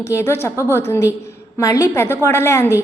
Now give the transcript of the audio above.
ఇంకేదో చెప్పబోతుంది. మళ్ళీ పెద్ద కోడలే అంది.